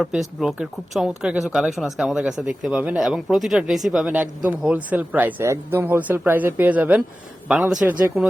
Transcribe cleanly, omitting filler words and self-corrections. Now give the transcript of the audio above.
Paste ব্লকের খুব চমৎকার কিছু কালেকশন আজকে আমাদের কাছে দেখতে পাবেন এবং প্রতিটা ড্রেসই পাবেন একদম হোলসেল প্রাইসে, একদম হোলসেল প্রাইসে পেয়ে যাবেন বাংলাদেশের যে কোনো।